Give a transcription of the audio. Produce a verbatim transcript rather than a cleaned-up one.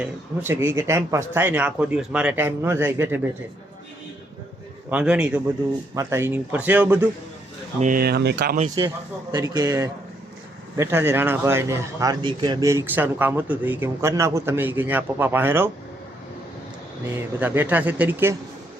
શું છે કે એ કે ટાઈમ પાસ થાય ને, આખો દિવસ મારે ટાઈમ ન જાય બેઠે બેઠે. વાંધો નહીં, તો બધું માતાજીની ઉપર છે હવે બધું. ને અમે કામ છે તરીકે બેઠા છે રાણાભાઈ ને હાર્દિક. બે રિક્ષાનું કામ હતું તો એ કે હું કરી નાખું, તમે એ કે ત્યાં પપ્પા પાસે રહો. ને બધા બેઠા છે તરીકે.